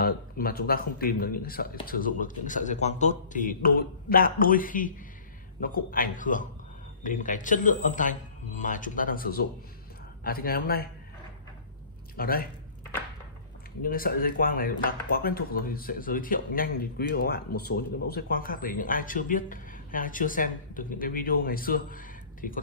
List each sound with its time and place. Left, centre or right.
0.0 s speech: left
12.2 s speech: left
13.8 s speech: left